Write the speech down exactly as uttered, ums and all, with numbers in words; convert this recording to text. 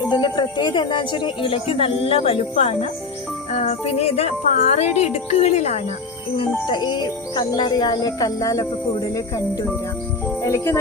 ഇതിന്റെ പ്രത്യേകത എന്താ വെച്ചാൽ ഇലയ്ക്ക് നല്ല വലുപ്പമാണ്. ആ, പിന്നെ ഇത് പാറയുടെ ഇടുക്കുകളിലാണ് ഇങ്ങനത്തെ ഈ കല്ലറിയാല് കല്ലാലൊക്കെ കൂടുതൽ കണ്ടുവരിക. ഇലയ്ക്ക്.